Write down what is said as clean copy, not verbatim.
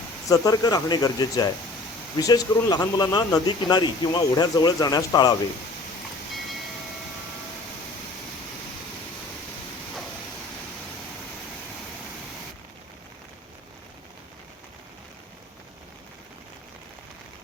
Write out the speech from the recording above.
सतर्क राहणे गरजेचे आहे. विशेष करून लहान मुलांना नदी किनारी किंवा ओढ्याजवळ जाण्यास टाळावे.